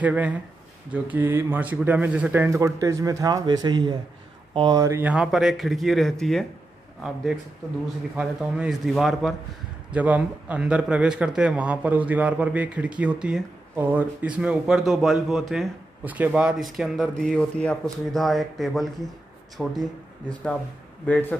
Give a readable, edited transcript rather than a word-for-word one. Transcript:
हुए हैं, जो कि महर्षि कुटिया में जैसे टेंट कॉटेज में था वैसे ही है। और यहाँ पर एक खिड़की रहती है, आप देख सकते हो, दूर से दिखा देता हूँ मैं। इस दीवार पर जब हम अंदर प्रवेश करते हैं वहाँ पर उस दीवार पर भी एक खिड़की होती है। और इसमें ऊपर दो बल्ब होते हैं। उसके बाद इसके अंदर दी होती है आपको सुविधा एक टेबल की छोटी, जिस पर आप बैठ सकते।